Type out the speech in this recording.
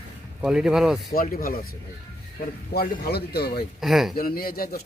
Quality ভালো আছে। Quality ভালো আছে ভাই, কোয়ালিটি ভালো দিতে হবে ভাই। হ্যাঁ। যেন নিয়ে যায় 10।